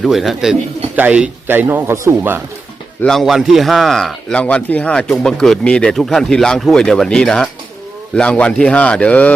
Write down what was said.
ด้วยนะ แต่ใจน้องเขาสู้มาก รางวัลที่ 5 รางวัลที่ 5 จงบังเกิดมีแด่ทุกท่านที่ล้างถ้วยในวันนี้นะฮะ รางวัลที่ 5 เด้